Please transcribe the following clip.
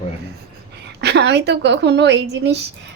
আমি তো কখনো এই জিনিস।